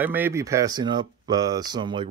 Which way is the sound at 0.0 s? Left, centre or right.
Centre.